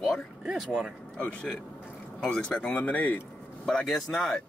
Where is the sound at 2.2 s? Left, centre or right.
Left.